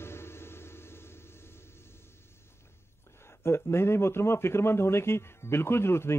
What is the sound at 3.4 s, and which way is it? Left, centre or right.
Speech, left.